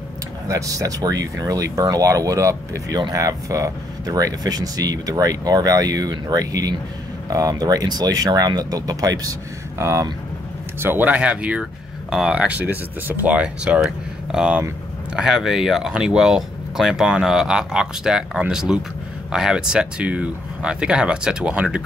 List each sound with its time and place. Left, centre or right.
0.5 s speech: right
9.8 s speech: right
10.8 s speech: right